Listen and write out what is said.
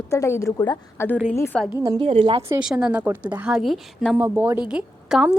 ಒತ್ತಡ ಇದ್ದರೂ ಕೂಡ ಅದು ರಿಲೀಫ್ ಆಗಿ ನಮಗೆ ರಿಲ್ಯಾಕ್ಸೇಷನನ್ನು ಕೊಡ್ತದೆ. ಹಾಗೆ ನಮ್ಮ ಬಾಡಿಗೆ.